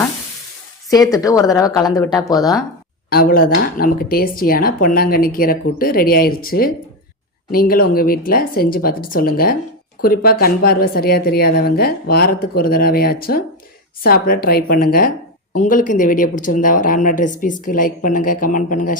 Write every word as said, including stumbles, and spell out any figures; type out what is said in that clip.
சேர்த்துட்டு ஒரு தடவை கலந்து விட்டால் போதும். அவ்வளோதான், நமக்கு டேஸ்டியான பொன்னாங்கண்ணி கீரை கூட்டு ரெடி ஆயிடுச்சு. நீங்களும் உங்கள் வீட்டில் செஞ்சு பார்த்துட்டு சொல்லுங்கள். குறிப்பாக கண் பார்வை சரியாக தெரியாதவங்க வாரத்துக்கு ஒரு தடவையாச்சும் சாப்பிட ட்ரை பண்ணுங்கள். உங்களுக்கு இந்த வீடியோ பிடிச்சிருந்தா ராம்நாட் ரெசிபீஸ்க்கு லைக் பண்ணுங்கள், கமெண்ட் பண்ணுங்கள்.